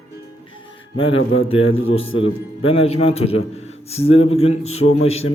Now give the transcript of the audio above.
Merhaba değerli dostlarım. Ben Ercüment Hoca. Sizlere bugün soğuma işlemi